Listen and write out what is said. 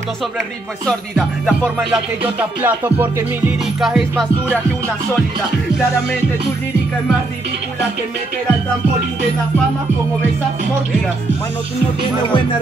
Sobre el ritmo es sórdida la forma en la que yo te aplasto, porque mi lírica es más dura que una sólida. Claramente tu lírica es más ridícula que meter al trampolín de la fama con obesas mórbidas. Mano, tú no tienes buena.